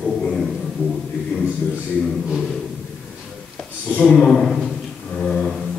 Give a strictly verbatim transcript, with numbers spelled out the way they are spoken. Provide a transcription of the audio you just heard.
Захопленням або якимось диверсійним проявом. Стосовно е,